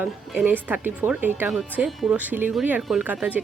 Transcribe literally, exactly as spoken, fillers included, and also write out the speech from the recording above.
NH thirty four, এইটা হচ্ছে পুরো শিলিগুড়ি আর কলকাতা। যে।